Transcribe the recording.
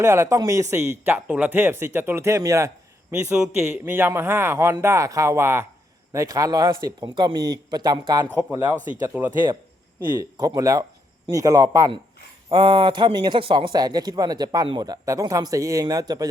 เรียกอะไรต้องมี4จตุรเทพ4จตุรเทพมีอะไร มีซูกิ มียามาฮ่าฮอนด้าคาวา ในคลาส150ผมก็มีประจำการครบหมดแล้ว4จตุรเทพ นี่ครบหมดแล้ว นี่ก็รอปั้น ถ้ามีเงินสัก200,000ก็คิดว่าน่าจะปั้นหมดอะแต่ต้องทำสีเองนะจะประ